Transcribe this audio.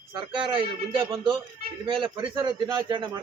ಸರ್ಕಾರ ಇದು ಮುಂದೆ ಬಂದು ಇದ್ರ ಮೇಲೆ ಪರಿಸರ ದಿನಾಚರಣೆ.